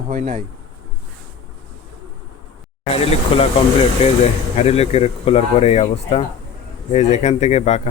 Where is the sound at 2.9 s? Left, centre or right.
Left.